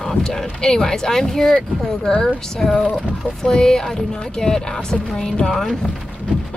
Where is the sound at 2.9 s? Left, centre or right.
Centre.